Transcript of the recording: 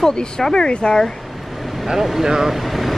These strawberries are. I don't know.